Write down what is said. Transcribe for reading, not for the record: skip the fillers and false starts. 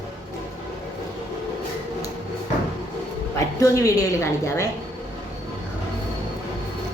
പറ്റുമെങ്കിൽ വീഡിയോയിൽ കാണിക്കാവേ.